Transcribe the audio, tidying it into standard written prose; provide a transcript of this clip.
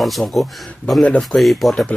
Sonko ba mu ne daf koy porter.